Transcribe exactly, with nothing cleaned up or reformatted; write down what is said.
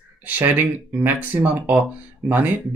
Shading maximum o mani.